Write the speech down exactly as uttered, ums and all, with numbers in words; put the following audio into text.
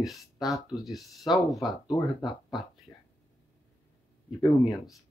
Status de salvador da pátria. E pelo menos